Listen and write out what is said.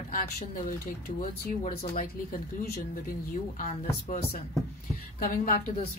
Action they will take towards you. What is the likely conclusion between you and this person? Coming back to this